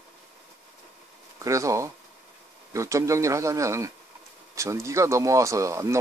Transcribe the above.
그래서 요점 정리를 하자면 전기가 넘어와서 안